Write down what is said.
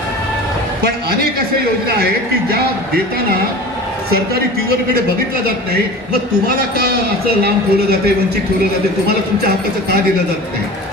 पण अनेक अशा योजना आहेत की ज्या देताना सरकारी तिजोरीकडे बघितलं जात नाही. मग तुम्हाला का असं लांब ठेवलं जाते, वंचित ठेवलं जाते? तुम्हाला तुमच्या हक्काचं का दिलं जात नाही?